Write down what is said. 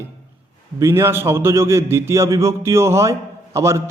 বিনা শব্দযোগে দ্বিতীয় বিভক্তিও হয়, আবার।